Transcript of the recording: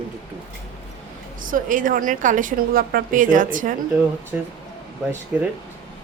22। So এই ধরনের কালেকশনগুলো আপনারা পেয়ে যাচ্ছেন। এটা হচ্ছে 22 ক্যারেট।